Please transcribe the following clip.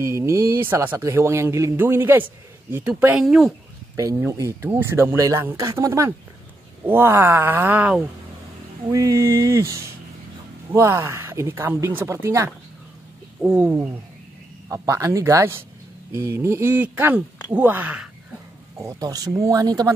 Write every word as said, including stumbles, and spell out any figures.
Ini salah satu hewan yang dilindungi nih guys. Itu penyu. Penyu itu sudah mulai langka teman-teman. Wow. Wih. Wah, ini kambing sepertinya. Uh, apaan nih guys? Ini ikan. Wah, kotor semua nih teman.